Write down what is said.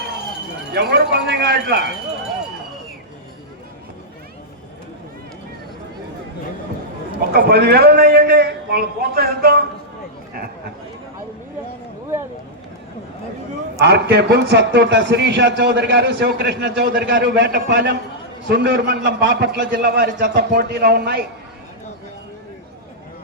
ఎవరు పందెం కాయట్లా. ఒక్క 10,000 అయ్యండి, వాళ్ళు ప్రోత్సహిద్దాం. ఆర్కే బుల్ సత్తోట శిరీష చౌదరి గారు, శివకృష్ణ చౌదరి గారు, వేటపాలెం, చుండూరు మండలం, బాపట్ల జిల్లా వారి జత పోటీలో ఉన్నాయి.